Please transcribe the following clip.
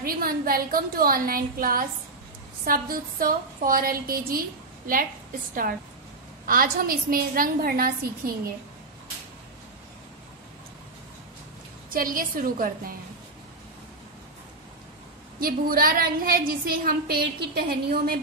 Everyone, welcome to online class Shabd Utsav for LKG. Let's start. आज हम इसमें रंग भरना सीखेंगे। चलिए शुरू करते हैं। ये भूरा रंग है जिसे हम पेड़ की टहनियों में